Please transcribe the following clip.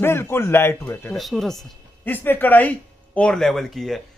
बिल्कुल light weighted है, खूबसूरत सर। इस पे कढ़ाई और लेवल की है।